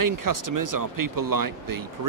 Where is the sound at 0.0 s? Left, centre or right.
Right.